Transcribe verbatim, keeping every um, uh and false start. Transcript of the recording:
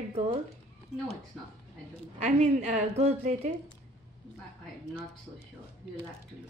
Gold? No, it's not. I don't. I mean, uh, gold plated? I, I'm not so sure. You'll have to look.